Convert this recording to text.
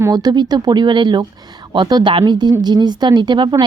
মধ্যবিত্ত পরিবারের লোক, অত দামি জিনিস তো আর নিতে পারবো না।